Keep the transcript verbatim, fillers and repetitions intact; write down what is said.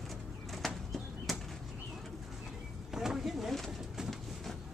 Yeah, we're getting there.